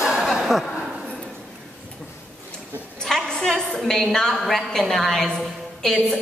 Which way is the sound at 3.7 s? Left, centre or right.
Centre.